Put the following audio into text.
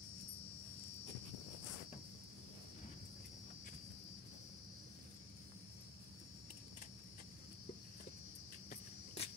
(no speech)